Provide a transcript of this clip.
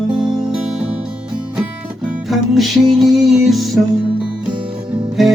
당신이 있어.